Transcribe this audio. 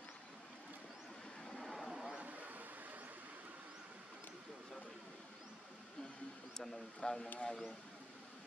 តែនឹងក្រៅនឹងហើយ។